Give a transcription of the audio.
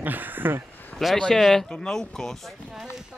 Lesie! To na ukos.